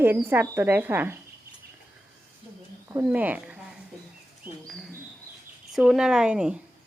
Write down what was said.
เห็นสัตว์ตัวใดค่ะ คุณแม่ ศูนย์อะไรนี่?